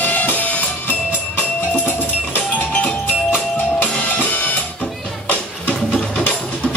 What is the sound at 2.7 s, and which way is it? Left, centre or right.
Music, left.